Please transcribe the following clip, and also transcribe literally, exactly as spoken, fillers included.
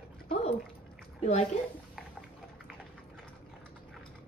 Oh, you like it?